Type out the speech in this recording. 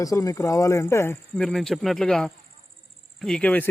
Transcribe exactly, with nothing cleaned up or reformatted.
పైసలు మీకు రావాలి అంటే మీరు నేను చెప్పినట్లుగా ఈకేవైసీ.